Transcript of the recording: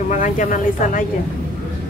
Cuma ancaman lisan aja.